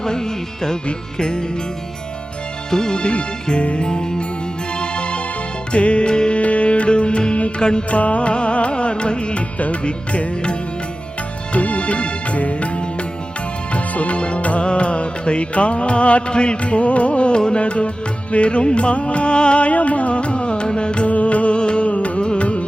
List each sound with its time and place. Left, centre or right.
0.0 s music: centre
2.6 s speech: left
3.0 s music: left
3.8 s music: left
6.4 s music: left
7.9 s music: left
14.2 s music: left
16.3 s music: left
16.6 s music: left
19.6 s music: left
21.1 s music: left
21.6 s music: left
21.8 s music: left
22.2 s music: left